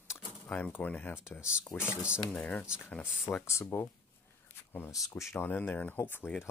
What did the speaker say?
I'm going to have to squish this in there. It's kind of flexible. I'm going to squish it on in there and hopefully it